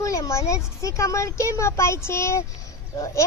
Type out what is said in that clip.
મને શિખામણ કેમ અપાય છે?